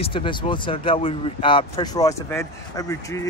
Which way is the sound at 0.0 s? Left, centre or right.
Centre.